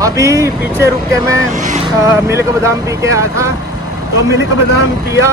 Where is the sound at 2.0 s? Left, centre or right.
Centre.